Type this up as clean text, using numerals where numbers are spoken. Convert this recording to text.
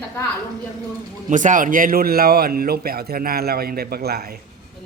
ตะกร้าลงเรียงเทิงพุ่น มื้อเช้าอันยายรุ่นเราอันลงไปเอาแถวนาเราก็ยังได้บักหลาย